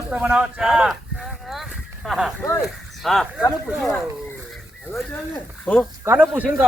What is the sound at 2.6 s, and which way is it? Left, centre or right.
Speech, centre.